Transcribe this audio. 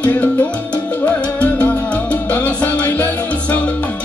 Que tú verás. Vamos a bailar un son.